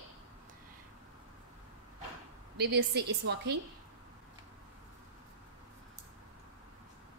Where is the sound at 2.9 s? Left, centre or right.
Right.